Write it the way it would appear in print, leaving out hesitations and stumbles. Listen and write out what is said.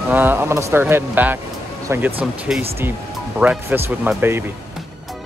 I'm gonna start heading back so I can get some tasty breakfast with my baby.